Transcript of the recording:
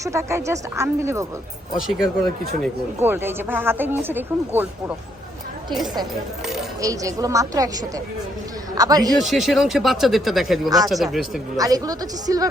টাকায় just unbelievable. অস্বীকার করার কিছু নেই, গোল্ড। গোল্ড, এই যে ভাই হাতে নিয়েছে দেখুন, গোল্ড পুরো, ঠিক আছে? এই যে এগুলো মাত্র 100-তে। আবার ভিডিওর শেষের অংশে বাচ্চাদেরটা দেখাই দিব, বাচ্চাদের ব্রেসলেট গুলো। আর এগুলো তো হচ্ছে সিলভার।